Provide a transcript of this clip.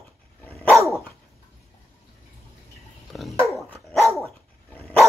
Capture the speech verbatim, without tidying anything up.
Pan.